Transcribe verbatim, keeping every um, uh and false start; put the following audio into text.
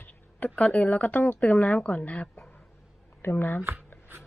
ก่อนอื่นเราก็ต้องเติมน้ำก่อนนะครับ เติมน้ำ